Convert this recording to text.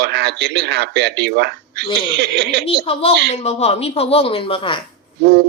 57 หรือ 58 ดีวะ นี่ มีพะวงแม่นบ่พ่อ มีพะวงแม่นบ่ค่ะ มี